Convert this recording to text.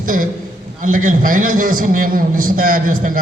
దాంట్లోకి ఫైనల్ చేసి మేము లిస్టు తయారు చేస్తాం.